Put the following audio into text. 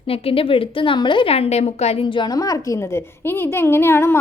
നെക്കിന്റെ വിടുത്ത് നമ്മൾ 2.75 ഇഞ്ചുമാണ് മാർക്ക് ചെയ്യുന്നത്. ഇനി ഇതെങ്ങനെയാണ്